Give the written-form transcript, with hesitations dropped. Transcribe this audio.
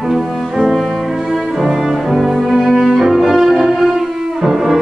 (no speech)